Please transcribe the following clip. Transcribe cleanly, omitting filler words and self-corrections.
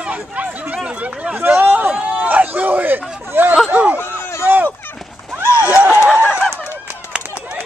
Go! I knew it! Yeah! Go! Go! Yeah!